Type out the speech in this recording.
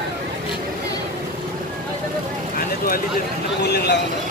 आने तो वाली बोलने लगा।